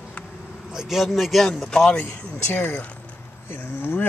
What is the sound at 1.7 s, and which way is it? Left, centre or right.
Speech, centre.